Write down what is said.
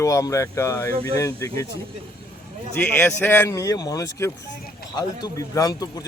আমরা একটা এভিডেন্স দেখেছি যে এসআইআর নিয়ে মানুষকে ফালতু বিভ্রান্ত করছে।